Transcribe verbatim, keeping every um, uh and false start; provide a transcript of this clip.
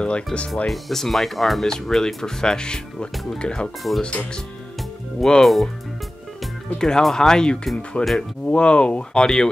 Like this light. This mic arm is really profesh. Look, look at how cool this looks. Whoa. Look at how high you can put it. Whoa. Audio.